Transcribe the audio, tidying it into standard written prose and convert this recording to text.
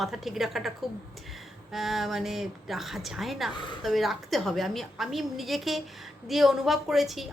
মাথা ঠিক রাখাটা খুব মানে রাখা যায় না, তবে রাখতে হবে। আমি আমি নিজেকে দিয়ে অনুভব করেছি।